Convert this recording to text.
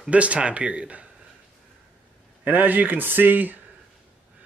This time period. And as you can see,